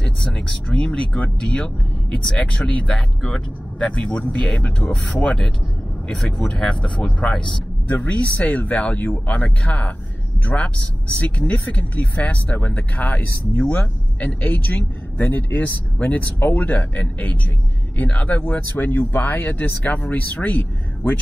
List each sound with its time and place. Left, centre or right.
0.0 s speech: centre
7.9 s speech: left